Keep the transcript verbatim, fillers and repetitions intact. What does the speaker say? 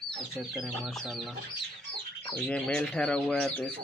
तो चेक करें माशाल्लाह। तो ये मेल ठहरा हुआ है, तो इस।